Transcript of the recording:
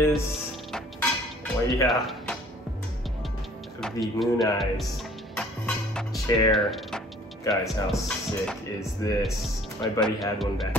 Is, oh yeah, the Mooneyes chair. Guys, how sick is this? My buddy had one back.